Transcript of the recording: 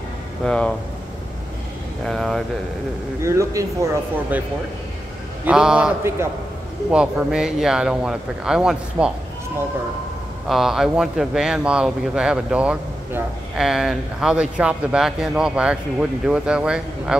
So, you know, You're looking for a 4x4? You don't want a pickup? Well, for me, yeah, I don't want to pick. I want small. Small car. I want the van model because I have a dog. Yeah. And how they chop the back end off, I actually wouldn't do it that way. I